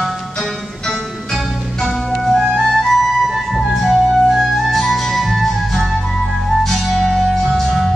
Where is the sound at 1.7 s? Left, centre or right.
Centre.